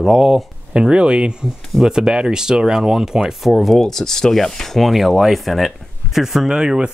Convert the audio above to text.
at all. And really, with the battery still around 1.4 volts, it's still got plenty of life in it. If you're familiar with